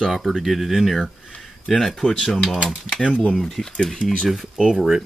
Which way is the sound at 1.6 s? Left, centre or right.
Centre.